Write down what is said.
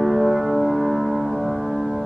(no speech)